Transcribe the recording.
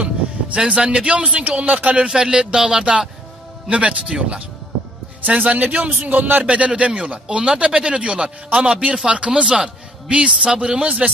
Sen zannediyor musun ki onlar kaloriferli dağlarda nöbet tutuyorlar? Sen zannediyor musun ki onlar bedel ödemiyorlar? Onlar da bedel ödüyorlar. Ama bir farkımız var. Biz sabrımız ve